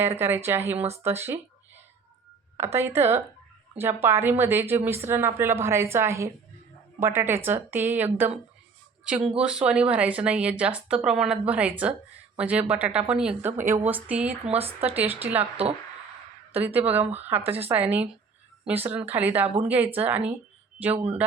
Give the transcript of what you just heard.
तयार करायची आहे मस्त अशी. आता इथं ज्या पारीमध्ये जे मिश्रण आपल्याला भरायचं आहे बटाट्याचं, ते एकदम चिंगूसवाणी भरायचं नाही आहे, जास्त प्रमाणात भरायचं, म्हणजे बटाटा पण एकदम व्यवस्थित मस्त टेस्टी लागतो. तर इथे बघा, हाताच्या साहाय्याने मिश्रण खाली दाबून घ्यायचं आणि जे उंडा.